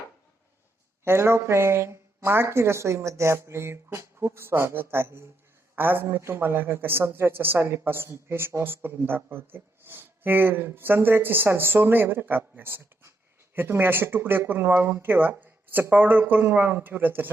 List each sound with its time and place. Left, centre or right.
1.0 s speech: right